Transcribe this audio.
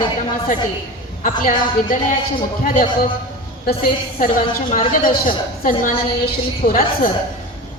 कार्यक्रमासाठी आपल्या विद्यालयाचे मुख्याध्यापक तसेच सर्वांचे मार्गदर्शक सन्माननीय श्री थोरात सर.